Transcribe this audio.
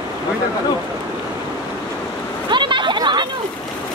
अरे माथि हाल्नु।